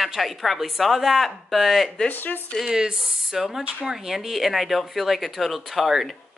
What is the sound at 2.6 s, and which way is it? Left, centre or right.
Speech, centre.